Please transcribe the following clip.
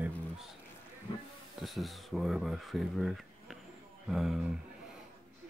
This is one of my favorite.